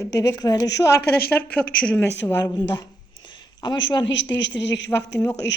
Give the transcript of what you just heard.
Bebek verdim. Şu arkadaşlar kök çürümesi var bunda. Ama şu an hiç değiştirecek vaktim yok.